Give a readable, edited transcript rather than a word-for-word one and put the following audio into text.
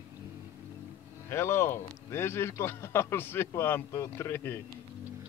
Hello, this is Klaus 1, 2, 3.